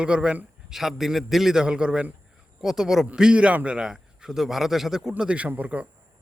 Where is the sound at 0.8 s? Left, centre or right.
Centre.